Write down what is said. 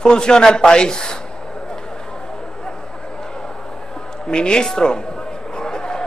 Funciona el país. Ministro.